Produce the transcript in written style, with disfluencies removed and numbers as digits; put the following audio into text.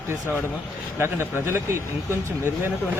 తీసుకురావడము, లేకుంటే ప్రజలకి ఇంకొంచెం మెరుగైనటువంటి.